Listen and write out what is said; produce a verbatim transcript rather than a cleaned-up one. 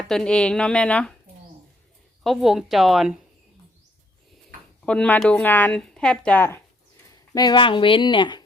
ตนเองเนาะแม่เนาะ ครบวงจร คนมาดูงานแทบจะ ไม่ว่างเว้นเนี่ย